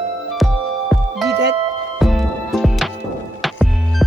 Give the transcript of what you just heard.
Reset.